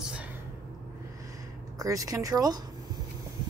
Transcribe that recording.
Cruise control.